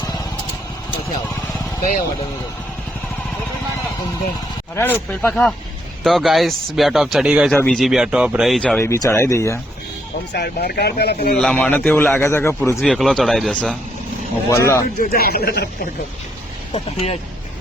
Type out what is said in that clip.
કઈ ઓર્ડર? તો ગાઈસ, બે ટોપ ચડી ગઈ છે, બીજી બે ટોપ રહી છે, હવે બી ચડાવી દઈએ. મને તો એવું લાગે છે કે પૃથ્વી એકલો ચડાવી દેશે. હું બોલો.